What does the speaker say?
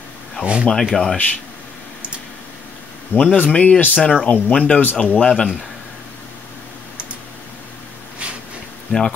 Oh my gosh. Windows Media Center on Windows 11. Now, of